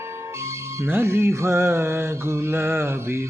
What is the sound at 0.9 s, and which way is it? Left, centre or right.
Music, right.